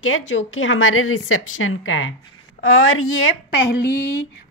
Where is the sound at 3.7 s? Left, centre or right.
Left.